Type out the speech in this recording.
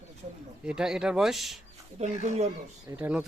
এটার বয়স? এটা নতুন জোয়ান বয়স। এটা নতুন।